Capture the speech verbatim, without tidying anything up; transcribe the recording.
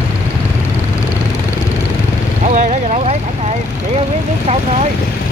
Ở quê đó giờ đâu thấy cảnh này, chỉ có biết nước sông thôi.